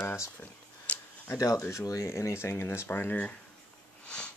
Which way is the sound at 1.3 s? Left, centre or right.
Left.